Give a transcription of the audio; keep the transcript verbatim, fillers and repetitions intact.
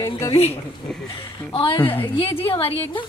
इनका भी। और ये जी हमारी एक ना।